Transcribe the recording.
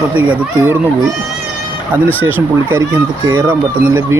അപ്പോഴത്തേക്ക് അത് തീർന്നു പോയി. അതിനുശേഷം പുള്ളിക്കാരിക്ക് അതിനകത്ത് കയറാൻ പറ്റുന്നില്ല.